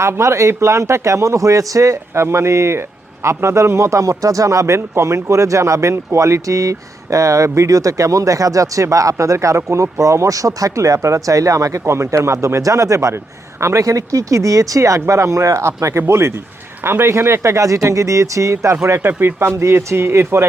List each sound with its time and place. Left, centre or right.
0.0 s speech: right
18.9 s speech: right